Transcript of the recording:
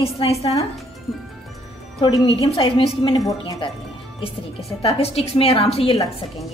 इस तरह ना थोड़ी मीडियम साइज में इसकी मैंने बोटियाँ कर ली हैं इस तरीके से, ताकि स्टिक्स में आराम से ये लग सकेंगे।